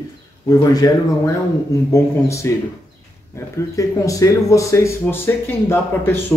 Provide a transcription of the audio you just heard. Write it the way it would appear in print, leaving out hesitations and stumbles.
o evangelho não é um bom conselho. É porque conselho você quem dá para a pessoa.